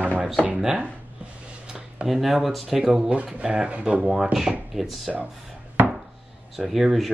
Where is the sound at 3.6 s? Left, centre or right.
Right.